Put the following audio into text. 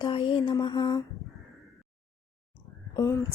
നമഃ. ഓം.